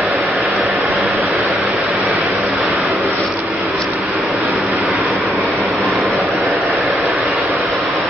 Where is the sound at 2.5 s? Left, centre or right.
Right.